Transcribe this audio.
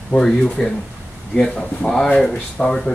Where you can get a fire started.